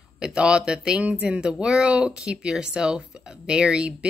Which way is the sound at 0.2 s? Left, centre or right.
Centre.